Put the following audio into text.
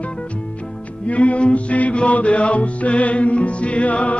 Y un siglo de ausencia.